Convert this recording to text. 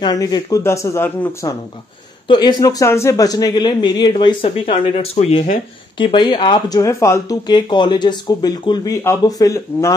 Candidate को 10,000 का नुकसान होगा। तो इस नुकसान से बचने के लिए मेरी एडवाइस सभी कैंडिडेट्स को यह है कि भाई आप जो है फालतू के कॉलेजेस को बिल्कुल भी अब फिल ना।